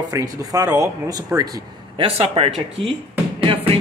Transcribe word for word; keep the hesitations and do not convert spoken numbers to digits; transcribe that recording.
A frente do farol, vamos supor que essa parte aqui é a frente.